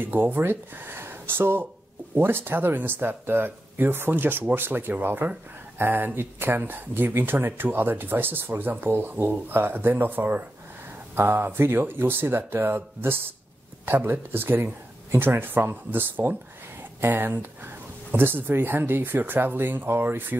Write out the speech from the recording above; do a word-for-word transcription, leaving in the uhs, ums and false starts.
Go over it. So what is tethering is that uh, your phone just works like a router and it can give internet to other devices. For example, we'll, uh, at the end of our uh, video, you'll see that uh, this tablet is getting internet from this phone, and this is very handy if you're traveling or if you